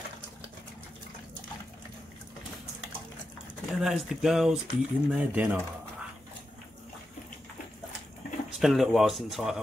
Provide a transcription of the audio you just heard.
Yeah, that is the girls eating their dinner. It's been a little while since I